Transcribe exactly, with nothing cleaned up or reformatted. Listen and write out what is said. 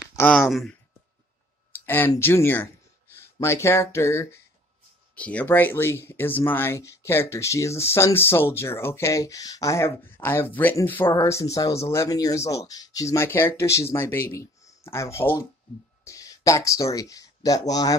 Um, and Junior. My character, Kia Brightly, is my character. She is a sun soldier, okay? I have I have written for her since I was eleven years old. She's my character. She's my baby. I have a whole backstory that, well, I have.